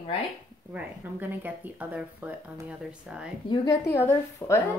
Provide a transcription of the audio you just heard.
Right? Right. I'm going to get the other foot on the other side. You get the other foot?